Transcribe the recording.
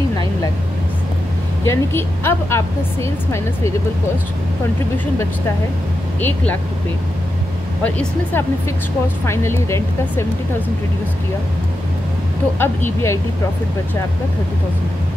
9 lakh rupees. यानी कि अब आपका sales minus variable cost contribution बचता है 1 लाख रुपए और इसमें से आपने fixed cost finally rent का 70,000 रिड्यूस किया, तो अब EBIT profit बचा आपका 30,000।